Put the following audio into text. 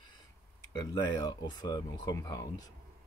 A layer of thermal compound.